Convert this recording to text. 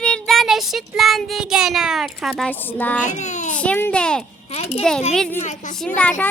Birden eşitlendi gene arkadaşlar. Evet. Şimdi Herkes de bir, şimdi arkadaşlar.